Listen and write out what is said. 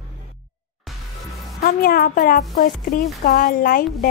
हम यहाँ पर आपको इस क्रीम का लाइव।